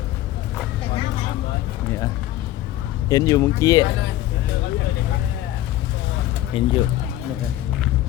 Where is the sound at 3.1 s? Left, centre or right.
Centre.